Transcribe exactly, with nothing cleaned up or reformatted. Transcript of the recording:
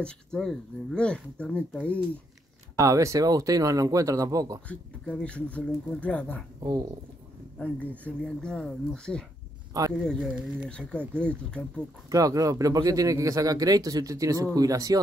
Estoy lejos también está ahí. Ah, a veces va usted y no lo encuentra tampoco. Sí, porque a veces no se lo encontraba. Uh. Antes se me andaba, no sé. Ah. Quería ir a sacar crédito tampoco. Claro, claro, pero ¿por qué tiene que sacar crédito si usted tiene su jubilación?